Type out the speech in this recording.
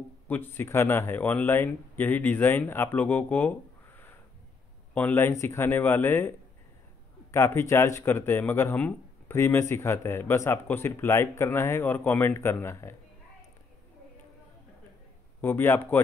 कुछ सिखाना है। ऑनलाइन यही डिज़ाइन आप लोगों को ऑनलाइन सिखाने वाले काफ़ी चार्ज करते हैं, मगर हम फ्री में सिखाते हैं। बस आपको सिर्फ लाइक करना है और कमेंट करना है, वो भी आपको।